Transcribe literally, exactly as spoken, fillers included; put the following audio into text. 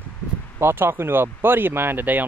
While talking to a buddy of mine today on